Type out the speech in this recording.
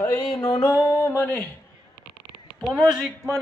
ཨེ་ནོ་ནོ་མ་ནེ། བུ་མོ་ཞིག་མ་ནེ།